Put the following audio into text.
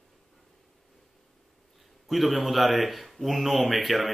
Qui dobbiamo dare un nome chiaramente.